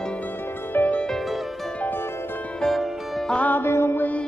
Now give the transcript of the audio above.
I've been waiting.